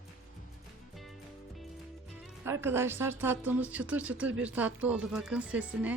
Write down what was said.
Arkadaşlar, tatlımız çıtır çıtır bir tatlı oldu. Bakın sesine.